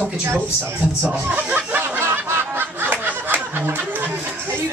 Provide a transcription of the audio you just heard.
Don't get your hopes up, that's all.